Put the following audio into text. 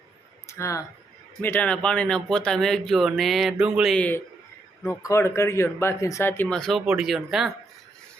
હા, મીઠાના પાણીના પોતા મેકજો ને ડુંગળીનો ખડ કરજો ને બાફીને છાતીમાં સોપડજો ને કાં.